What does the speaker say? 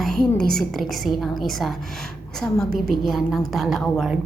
Hindi si Trixie ang isa sa mabibigyan ng Tala Award.